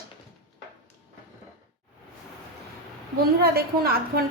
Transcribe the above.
বন্ধুরা দেখুন, আধ ঘন্টা।